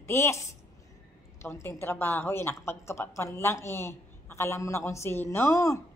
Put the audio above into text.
This. Kaunting trabaho eh, nakapagkapat lang eh. Akala mo na kung sino.